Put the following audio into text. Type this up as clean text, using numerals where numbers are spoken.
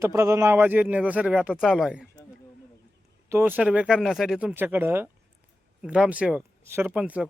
पंतप्रधान आवास योजनेचा सर्वे आता चालू आहे. तो सर्वे करण्यासाठी तुमच्याकडं ग्रामसेवक, सरपंच.